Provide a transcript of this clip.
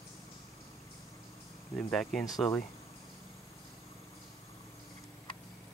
Zoom back in slowly.